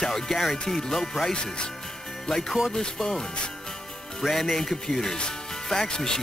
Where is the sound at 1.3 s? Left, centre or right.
Left.